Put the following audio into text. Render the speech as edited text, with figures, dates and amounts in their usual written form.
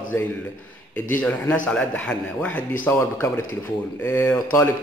زي ال digital. إحنا ناس على قد حالنا، واحد بيصور بكاميرا تليفون، طالب.